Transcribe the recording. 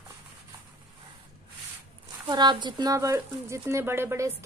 और आप जितने बड़े बड़े इसके।